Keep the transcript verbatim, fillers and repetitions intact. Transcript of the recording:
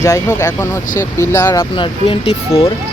যাই হোক, এখন হচ্ছে পিলার আপনার টোয়েন্টি ফোর।